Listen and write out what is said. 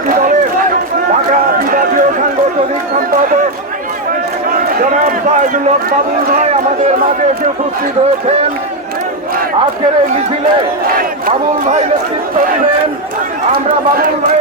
দলের ঢাকা বিভাগীয় সাংগঠনিক সম্পাদক জনাব সাইদুল হক বাবুল ভাই আমাদের মাঝে এসে উপস্থিত হয়েছেন। আজকের এই মিছিলে বাবুল ভাই নেতৃত্ব দিবেন। আমরা বাবুল ভাই।